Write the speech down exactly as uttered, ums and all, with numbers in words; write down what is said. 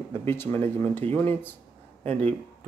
The beach management units and.